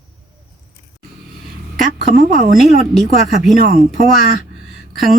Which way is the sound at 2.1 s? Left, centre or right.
Right.